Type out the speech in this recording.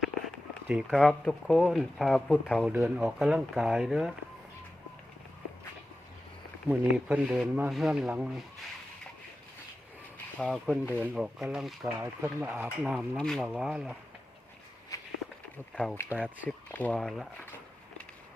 ดีครับทุกคนพาผู้เฒ่าเดินออกกำลังกายเด้อ มื้อนี้เพิ่นเดินมาเฮือนหลังนี้ พาเพิ่นเดินออกกำลังกาย เพิ่นมาอาบน้ำน้ำละวะละ ผู้เฒ่า80กว่าละ